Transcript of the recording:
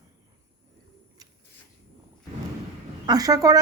আশা করা।